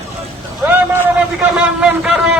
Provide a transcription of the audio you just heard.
মানবাধিকার লঙ্ঘনকারী।